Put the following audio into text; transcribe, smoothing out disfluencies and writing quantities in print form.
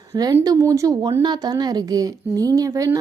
ரெண்டு மூஞ்சும் ஒன்றா தானே இருக்குது. நீங்கள் வேணா.